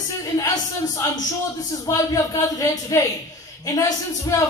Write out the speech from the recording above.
In essence, I'm sure this is why we have gathered here today. In essence, we have